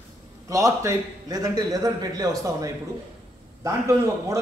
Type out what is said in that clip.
Cloth type లేదంటే leather బెడ్లే వస్తూ ఉన్నాయి ఇప్పుడు. దాంట్లోని ఒక మోడల్.